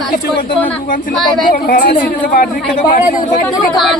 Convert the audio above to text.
কিছু করতো না, দোকান ছিল, তার দোকান ভাড়া ছিল, বাড়ি খেতে। দোকান।